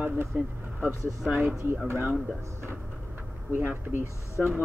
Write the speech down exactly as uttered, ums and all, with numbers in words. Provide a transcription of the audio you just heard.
Cognizant of society around us. We have to be somewhat.